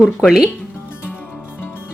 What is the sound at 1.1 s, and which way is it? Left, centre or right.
Music, left.